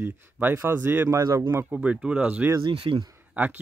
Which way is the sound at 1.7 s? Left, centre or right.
Right.